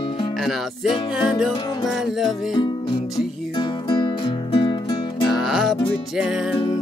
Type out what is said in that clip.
And I'll send all my loving to you. I'll pretend.